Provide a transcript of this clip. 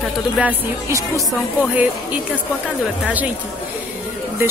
Para todo o Brasil, excursão, correio e transportadora, tá, gente?